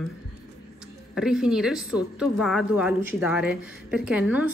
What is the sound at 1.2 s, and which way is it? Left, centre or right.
A woman's voice, centre.